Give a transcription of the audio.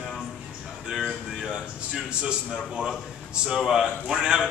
There in the student system that I pulled up. So I wanted to have a